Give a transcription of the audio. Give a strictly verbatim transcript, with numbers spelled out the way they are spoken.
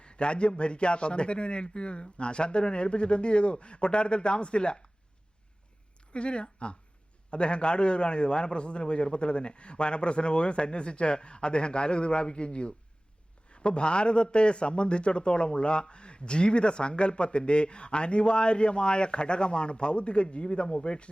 രാജ്യം ഭരിക്കാത്ത അദ്ദേഹം ശന്തനുവിനെ ഏൽപ്പിച്ചത്. ആ ശന്തനുവിനെ ഏൽപ്പിച്ചിട്ട് എന്ത് ചെയ്തു? കൊട്ടാരത്തിൽ താമസിച്ചില്ല. ഒക്കെ ശരിയാ. ആ അദ്ദേഹം കാട് കയറുകയാണ് ചെയ്തത്. വാനപ്രസ്ഥത്തിന് പോയി, ചെറുപ്പത്തിൽ തന്നെ വാനപ്രസ്ഥത്തിന് പോവുകയും സന്യസിച്ച് അദ്ദേഹം കാലഗതി പ്രാപിക്കുകയും ചെയ്തു. അപ്പോൾ ഭാരതത്തെ സംബന്ധിച്ചിടത്തോളമുള്ള ജീവിത സങ്കല്പത്തിന്റെ അനിവാര്യമായ ഘടകമാണ് ഭൗതിക ജീവിതം ഉപേക്ഷിച്ച്.